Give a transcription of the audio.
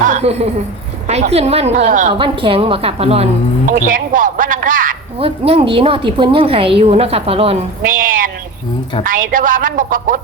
ไปขึ้นวันอิหยังก็วันแข็งบ่ค่ะป้าลอน มันแข็งพร้อมวันอังคาร โอ้ยยังดีเนาะที่เพิ่นยังให้อยู่เนาะค่ะป้าลอน แม่น อืมครับ ไอ้แต่ว่ามันบ่ปรากฏ